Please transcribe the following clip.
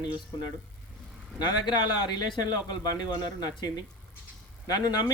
చూసుకున్నాడు. నా దగ్గర అలా రిలేషన్లో ఒకరు బండి కొన్నారు, నచ్చింది. నన్ను నమ్మి.